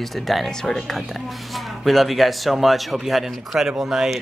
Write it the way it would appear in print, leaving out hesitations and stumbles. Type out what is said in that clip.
Used a dinosaur to cut that. We love you guys so much. Hope you had an incredible night.